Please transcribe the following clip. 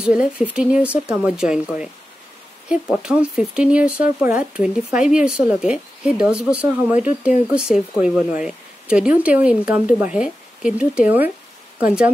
ইউজুৱেলে 15 ইয়াৰ্ছত কামত জইন কৰে। সেই প্ৰথম 15 ইয়াৰ্ছৰ পৰা 25 ইয়াৰ্ছলৈকে সেই 10 বছৰ সময়টোত তেওঁ একো ছেভ কৰিব নোৱাৰে। যদিও তেওঁৰ ইনকামটো বাঢ়ে, কিন্তু তেওঁৰ কনজাম।